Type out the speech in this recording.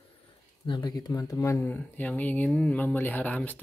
Nah, bagi teman-teman yang ingin memelihara hamster